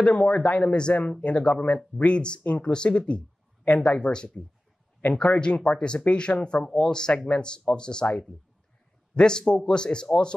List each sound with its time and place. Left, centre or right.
0.0 s speech: left